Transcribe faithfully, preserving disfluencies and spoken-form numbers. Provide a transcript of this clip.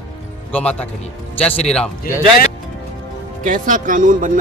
गौ माता के लिए। जय श्री राम। जय। कैसा कानून बनना।